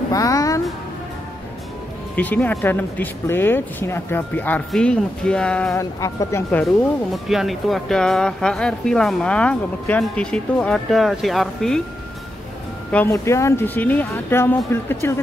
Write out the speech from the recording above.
Depan. Di sini ada 6 display, di sini ada BRV, kemudian Accord yang baru, kemudian itu ada HRV lama, kemudian di situ ada CRV, kemudian di sini ada mobil kecil.